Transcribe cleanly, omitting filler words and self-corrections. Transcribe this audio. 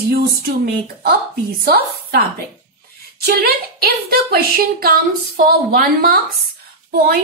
Used to make a piece of fabric. Children, if the question comes for 1 marks, 0.